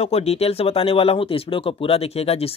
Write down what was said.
को डिटेल से बताने वाला हूं, तो इस वीडियो को पूरा देखिएगा, जिससे।